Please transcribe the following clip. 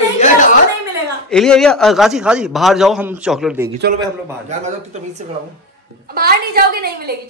नहीं मिलेगा। एलिया एलिया, गाजी गाजी बाहर जाओ, हम चॉकलेट देंगे। चलो भाई हम लोग बाहर। यार मैं तो तमीज से खड़ा हूँ। बाहर नहीं जाओगे नहीं मिलेगी।